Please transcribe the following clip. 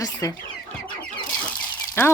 Все.